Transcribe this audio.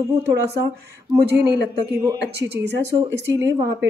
वो थोड़ा सा मुझे नहीं लगता कि वो अच्छी चीज़ है। सो इसीलिए वहाँ पे।